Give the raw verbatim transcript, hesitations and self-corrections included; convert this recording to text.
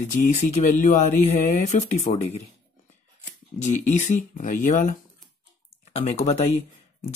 जी ई सी की वैल्यू आ रही है fifty four degree, G E C मतलब ये वाला। अब मेरे को बताइए।